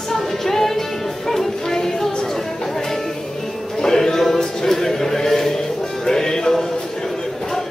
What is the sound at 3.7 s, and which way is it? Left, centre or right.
Music, centre.